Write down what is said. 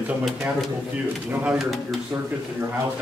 It's a mechanical fuse. You know how your circuits in your house